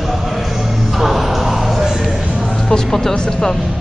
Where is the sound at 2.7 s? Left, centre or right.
Centre.